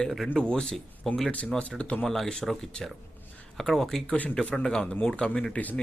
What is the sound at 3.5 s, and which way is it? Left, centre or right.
Speech, centre.